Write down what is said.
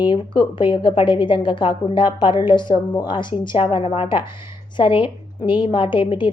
నీకు ఉపయోగపడే విధంగా కాకుండా పరుల సొమ్ము ఆశించావన్నమాట. సరే, నీ మాట ఏమిటి?